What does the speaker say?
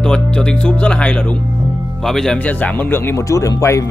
Tôi cho tiếng sub rất là hay là đúng. Và bây giờ em sẽ giảm âm lượng đi một chút để em quay.